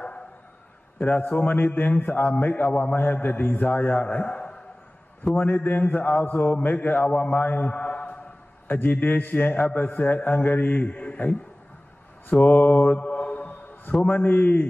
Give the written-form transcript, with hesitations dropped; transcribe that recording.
There are so many things that make our mind have the desire, right? So many things also make our mind agitation, upset, angry, right? So many.